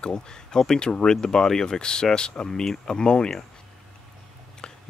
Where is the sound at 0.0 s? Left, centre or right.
Left.